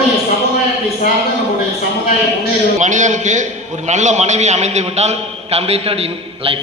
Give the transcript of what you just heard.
சமுதாயத்தை சார்ந்து நம்முடைய சமுதாய முன்னேறும். மனிதனுக்கு ஒரு நல்ல மனைவி அமைந்து விட்டால் completed in life.